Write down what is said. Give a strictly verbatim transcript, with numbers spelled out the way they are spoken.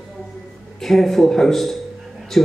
Careful host.